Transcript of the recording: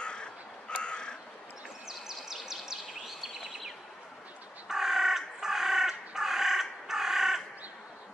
(no speech)